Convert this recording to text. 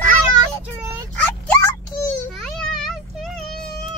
Hi, ostrich. A ducky. Hi, ostrich.